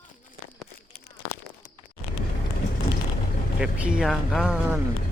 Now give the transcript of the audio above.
เก็บขี้ยางกัน